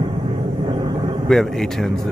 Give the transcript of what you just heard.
We have A-10s that